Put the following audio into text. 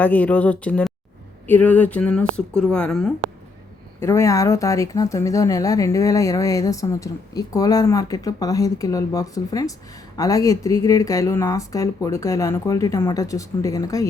అలాగే ఈరోజు వచ్చిందను శుక్రవారము 26వ తారీఖున 9వ నెల 2025వ సంవత్సరం. ఈ కోలార్ మార్కెట్లో 15 కిలోల బాక్సులు ఫ్రెండ్స్. అలాగే 3 గ్రేడ్ కాయలు, నాసుకాయలు, పొడికాయలు, అన్క్వాలిటీ టమాటా చూసుకుంటే కనుక.